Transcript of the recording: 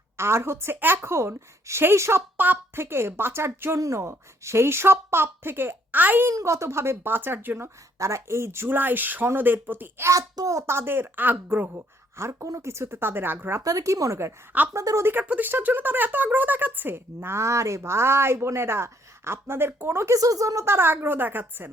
আর হচ্ছে এখন সেই সব পাপ থেকে বাঁচার জন্য, সেই সব পাপ থেকে আইনগতভাবে বাঁচার জন্য তারা এই জুলাই সনদের প্রতি এত তাদের আগ্রহ, আর কোনো কিছুতে তাদের আগ্রহ। আপনারা কি মনে করেন আপনাদের অধিকার প্রতিষ্ঠার জন্য তারা এত আগ্রহ দেখাচ্ছে? না রে ভাই বোনেরা, আপনাদের কোনো কিছুর জন্য তারা আগ্রহ দেখাচ্ছে না।